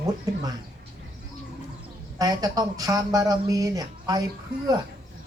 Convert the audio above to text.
มุติขึ้นมา แต่จะต้องทานบารมีเนี่ยไปเพื่อ